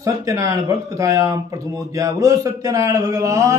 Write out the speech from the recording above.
सत्यनारायण व्रत कथायाम प्रथमोध्याय। बोलो सत्यनारायण भगवान।